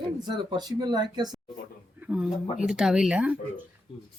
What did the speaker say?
Sir, ಪರ್ಶಿ ಮೇಲೆ ಹಾಕಿ. ಇದು towel.